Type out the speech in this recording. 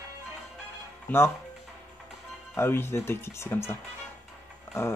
Non. Ah oui, la tactique, c'est comme ça.